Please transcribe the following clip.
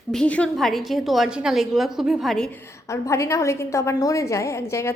ভীষণ ভারী, যেহেতু অরিজিনাল এগুলো খুবই ভারী, আর ভারী না হলে কিন্তু আবার নড়ে যায় এক জায়গা।